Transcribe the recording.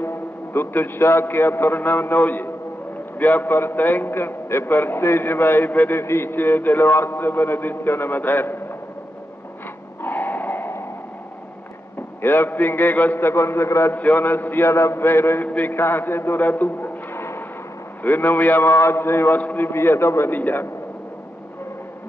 Tutto ciò che è attorno a noi vi appartenga e partecipa ai benefici della vostra benedizione materna. E affinché questa consacrazione sia davvero efficace e duratura, rinnoviamo oggi ai vostri piedi, Maria.